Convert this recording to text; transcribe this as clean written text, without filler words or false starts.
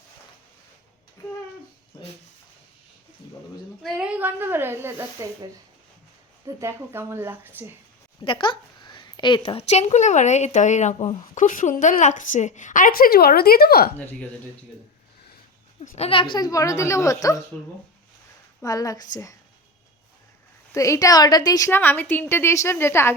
এরকমই গন্ধ বেরোয় লেদার টাইপের। তো দেখো কেমন লাগছে, দেখো এই তো চেন খুলে বেরোয়, এই তো এরকম খুব সুন্দর লাগছে। আর এক সাইজ বড় দিয়ে দেবো? না, ঠিক আছে, এটাই ঠিক আছে। আর এক সাইজ বড় দিলেও হতো। ভালো লাগছে। তো এইটা অর্ডার দিয়েছিলাম আমি, তিনটে দিয়েছিলাম, যেটা আগে।